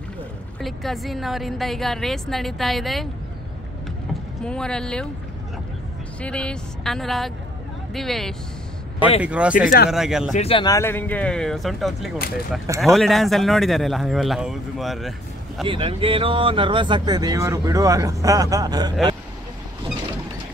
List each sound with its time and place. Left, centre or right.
0.6 s a man's voice: centre
4.1 s speech: centre
6.2 s a man's voice: centre
10.3 s a man's voice: left; by 15.6 s centre
15.6 s speech: right